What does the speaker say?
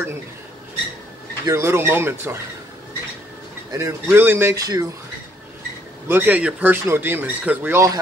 Your little moments are. And it really makes you look at your personal demons, because we all have.